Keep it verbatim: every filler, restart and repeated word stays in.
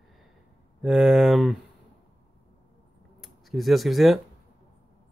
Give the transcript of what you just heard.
Um, ska vi se, ska vi se.